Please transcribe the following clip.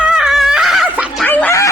สะใจเว้ย